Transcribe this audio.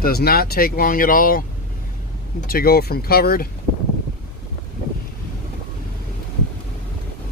Does not take long at all to go from covered.